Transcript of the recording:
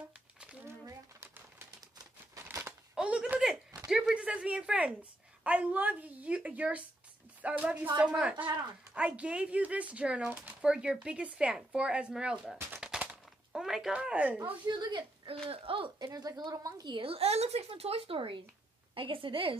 Oh, look at! Dear Princess Esme and friends, I love you. I love you so much. I gave you this journal for your biggest fan, for Esmeralda. Oh my gosh! Oh, shoot, look at oh, and there's like a little monkey. It looks like from Toy Story. I guess it is.